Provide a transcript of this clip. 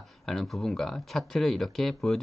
라는 부분과 차트를 이렇게 보여드립니다.